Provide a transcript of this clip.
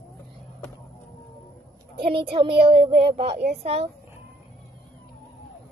Can you tell me a little bit about yourself?